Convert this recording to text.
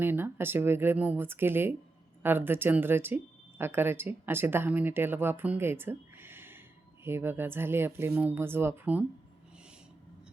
ना असे वेगळे मोमोज केले अर्धचंद्राची आकाराचे, असे 10 मिनिट याला वाफून घ्यायचं. हे बघा, झाले आपले मोमोज वाफून.